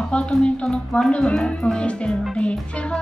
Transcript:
アパートメントのワンルームも運営しているので、シェアハウ